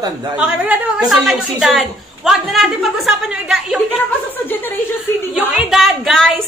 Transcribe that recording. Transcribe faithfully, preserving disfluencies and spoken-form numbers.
Tanda. Okay, wag natin pag-usapan Kasi yung season- edad. Wag na natin pag-usapan yung edad. Yung, Hindi ka napasok sa Generation C, di ba? Yung edad, guys.